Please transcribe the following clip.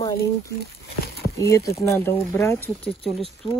Маленький. И этот надо убрать, вот эту листву.